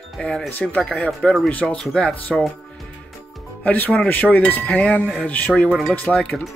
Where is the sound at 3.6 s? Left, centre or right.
Left.